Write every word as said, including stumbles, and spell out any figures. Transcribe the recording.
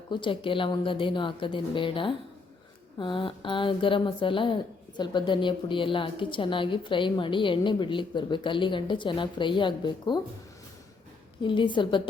ಚಕ್ಕೆ ಲವಂಗ ಅದೇನು ಹಾಕೋದೇನು ಬೇಡ. ಗರಂ ಮಸಾಲ, ಸ್ವಲ್ಪ ಧನಿಯಾ ಪುಡಿ ಎಲ್ಲ ಹಾಕಿ ಚೆನ್ನಾಗಿ ಫ್ರೈ ಮಾಡಿ ಎಣ್ಣೆ ಬಿಡ್ಲಿಕ್ಕೆ ಬರಬೇಕು. ಅಲ್ಲಿ ಗಂಟ ಚೆನ್ನಾಗಿ ಫ್ರೈ ಆಗಬೇಕು. ಇಲ್ಲಿ ಸ್ವಲ್ಪ.